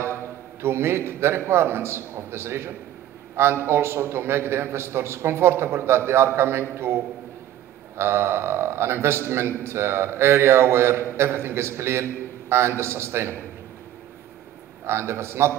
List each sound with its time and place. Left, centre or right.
0.1 s a man's voice: right
8.0 s a man's voice: right
14.9 s a man's voice: right